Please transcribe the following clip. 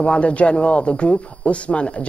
Commander General of the group, Usman.